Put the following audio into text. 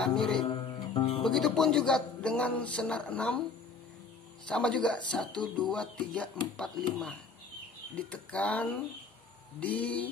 Mirip. Begitupun juga dengan senar 6, sama juga 1, 2, 3, 4, 5. Ditekan di